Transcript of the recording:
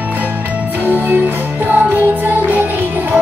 ずっと見つめていて。